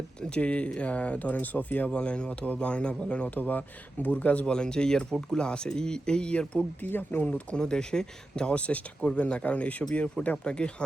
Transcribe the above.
যে ধরেন সোফিয়া বলেন অথবা বার্না বলেন অথবা বুরগাস বলেন, যে এয়ারপোর্টগুলো আছে, এই এয়ারপোর্ট দিয়ে আপনি অন্য কোনো দেশে যাওয়ার চেষ্টা করবেন না, কারণ এইসব এয়ারপোর্টে আপনাকে